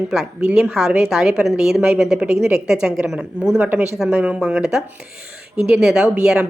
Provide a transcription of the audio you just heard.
Plan. William Harvey താഴെ പറയുന്നതിൽ ഏതുമായി ബന്ധപ്പെട്ടിരിക്കുന്നു? രക്തചംക്രമണം. 3 വട്ടമേശ സമ്മേളനം പങ്കെടുത്ത ഇന്ത്യൻ നേതാവ് BR.